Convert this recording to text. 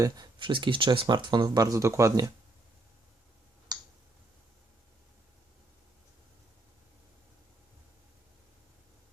Wszystkich trzech smartfonów bardzo dokładnie.